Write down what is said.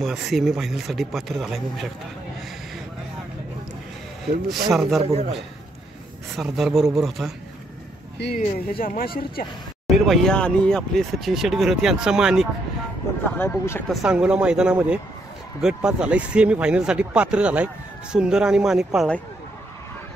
Semi फायनलसाठी पात्र झालाय, बघू शकता. सरदार बरोबर होता. ही ह्याच्या माशिरच्या. मीर भैया आणि आपले सचिन शेठ घरत यांचा माणिक पण झालाय, बघू शकता. सांगोला मैदानामध्ये गटपास झालाय, सेमी फायनलसाठी पात्र झालाय. सुंदर आणि माणिक पाळलाय.